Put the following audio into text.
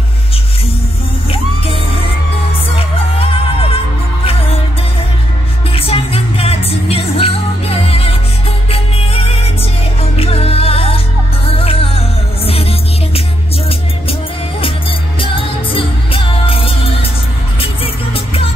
조금은 함께했던 수많은 말들 네 장난 같은 유혹에 흔들리지 않아. 사랑이란 감정을 거래하는 건 too much. 이제 그만.